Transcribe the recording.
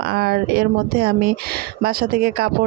আর এর মধ্যে আমি বাসা থেকে কাপড়।